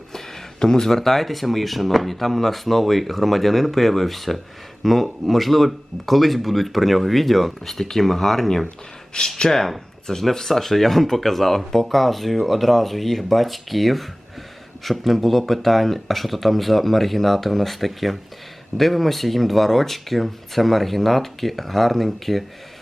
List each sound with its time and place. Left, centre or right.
0.1 s speech: centre
9.1 s speech: left
9.5 s speech: centre